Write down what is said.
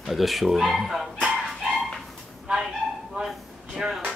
I just show. 9, 1, 0.